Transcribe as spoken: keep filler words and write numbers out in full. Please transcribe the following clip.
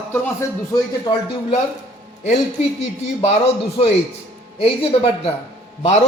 বাহাত্তর মাসের দুশো এইচে টল টিউবলার এলপিটিটি বারো দুশো এইচ। এই যে ব্যাপারটা, বারো।